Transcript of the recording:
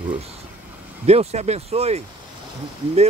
Deus te abençoe, meu.